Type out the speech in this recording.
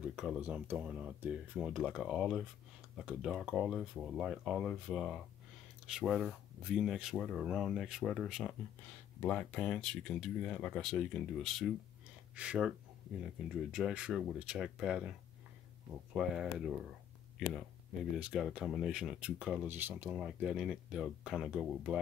Colors I'm throwing out there. If you want to do like an olive, like a dark olive or a light olive sweater, V-neck sweater, a round neck sweater or something, black pants, you can do that. Like I said, you can do a suit, shirt, you know, you can do a dress shirt with a check pattern or plaid, or, you know, maybe it's got a combination of two colors or something like that in it. They'll kind of go with black.